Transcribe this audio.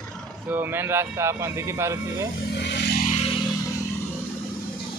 Show main ରାସ୍ତା ଆପଣ ଦେଖିପାରୁଥିବେ।